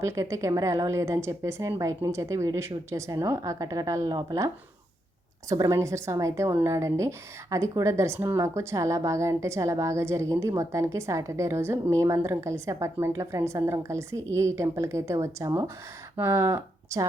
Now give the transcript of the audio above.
లోపలికైతే camera allow లేదని చెప్పేసి నేను బయట నుంచి అయితే వీడియో షూట్ చేశాను. ఆ కటకటాల లోపల సుబ్రహ్మణ్యేశ్వర స్వామి అయితే ఉన్నాడండి. అది కూడా దర్శనం మాకు చాలా బాగా అంటే చాలా బాగా జరిగింది. మొత్తానికి సాటర్డే రోజు మేమందరం కలిసి అపార్ట్మెంట్లో ఫ్రెండ్స్ అందరం కలిసి ఈ టెంపుల్కి అయితే వచ్చాము.